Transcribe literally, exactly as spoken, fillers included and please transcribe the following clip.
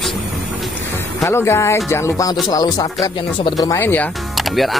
Halo guys, jangan lupa untuk selalu subscribe channel Sobat Bermain ya, biar